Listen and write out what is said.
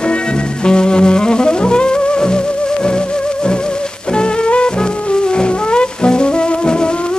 (no speech)